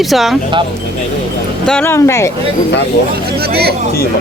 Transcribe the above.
12 ครับ ต่อรองได้ ครับผม ที่